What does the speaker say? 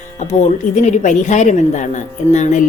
അപ്പോൾ ഇതിനൊരു പരിഹാരം എന്താണ് എന്നാണ്.